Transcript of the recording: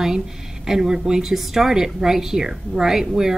And we're going to start it right here, right where